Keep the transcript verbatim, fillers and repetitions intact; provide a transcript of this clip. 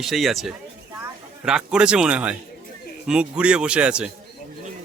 সেই আছে, রাগ করেছে মনে হয়, মুখ ঘুরিয়ে বসে আছে।